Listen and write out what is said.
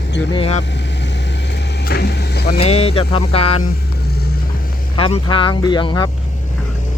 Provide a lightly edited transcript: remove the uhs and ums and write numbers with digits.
อยู่นี่ครับ วันนี้จะทำการ ทำทางเบี่ยงครับ